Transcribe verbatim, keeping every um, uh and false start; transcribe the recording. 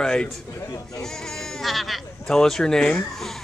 Right. Tell us your name.